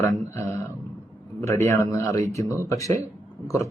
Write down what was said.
റെഡിയാണെന്ന് അറിയിക്കുന്നു. പക്ഷേ കുറച്ച്.